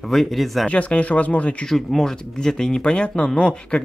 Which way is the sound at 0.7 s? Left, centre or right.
Left.